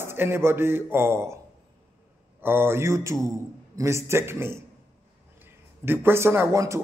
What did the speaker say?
Anybody or you to mistake me. The question I want to